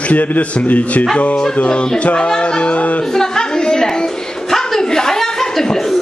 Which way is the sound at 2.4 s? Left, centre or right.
Left.